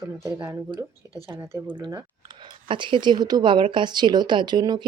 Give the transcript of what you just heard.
তোমাদের গানগুলো, সেটা জানাতে ভুলো না। আজকে যেহেতু বাবার কাজ ছিল, তার জন্য।